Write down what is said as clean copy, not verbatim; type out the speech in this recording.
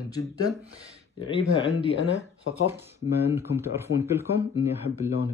جدا. يعيبها عندي أنا فقط، ما أنكم تعرفون كلكم أني أحب اللون.